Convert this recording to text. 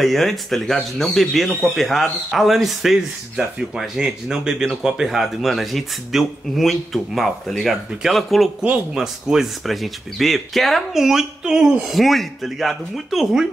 Aí antes, tá ligado? De não beber no copo errado. A Alanis fez esse desafio com a gente de não beber no copo errado. E, mano, a gente se deu muito mal, tá ligado? Porque ela colocou algumas coisas pra gente beber que era muito ruim, tá ligado? Muito ruim.